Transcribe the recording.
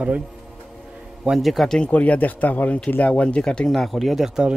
পারইন। 1G cutting করিয়া দেখতা পারইন কিলা, 1G cutting না করিয়াও দেখতা পারইন।